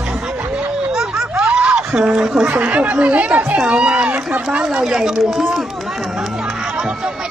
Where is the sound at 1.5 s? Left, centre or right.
Right.